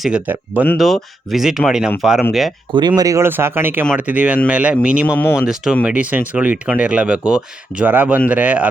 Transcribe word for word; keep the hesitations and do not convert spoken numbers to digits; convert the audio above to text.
ಸಿಗುತ್ತೆ. ಬಂದು ವಿಸಿಟ್ ಮಾಡಿ ನಮ್ಮ ಫಾರ್ಮ್ಗೆ. ಕುರಿಮರಿಗಳು ಸಾಕಾಣಿಕೆ ಮಾಡ್ತಿದ್ದೀವಿ ಅಂದಮೇಲೆ ಮಿನಿಮಮ್ಮು ಒಂದಿಷ್ಟು ಮೆಡಿಸಿನ್ಸ್ಗಳು ಇಟ್ಕೊಂಡಿರಲೇಬೇಕು. ಜ್ವರ ಬಂದರೆ.